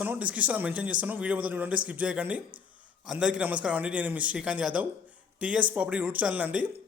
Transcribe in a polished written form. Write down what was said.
డిస్క్రిప్షన్లో మెన్షన్ చేస్తాను. వీడియో మొత్తం చూడండి, స్కిప్ చేయకండి. అందరికీ నమస్కారం అండి. నేను మీ Srikanth Yadav, TS property route channel అండి.